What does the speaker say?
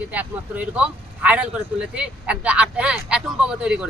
একমাত্র এরকম ভাইরাল করে তুলেছে, একটা অ্যাটম বোমা তৈরি করে।